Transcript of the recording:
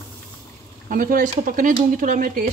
हाँ, मैं थोड़ा इसको पकने दूंगी, थोड़ा मैं टेस्ट।